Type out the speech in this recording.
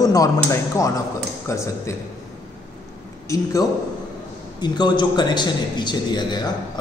Normal line को on off कर सकते हैं। इनका जो कनेक्शन है पीछे दिया गया।